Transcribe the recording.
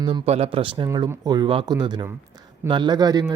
നിന്നും പല പ്രശ്നങ്ങളും ഒഴിവാക്കുന്നതിനും നല്ല കാര്യങ്ങൾ.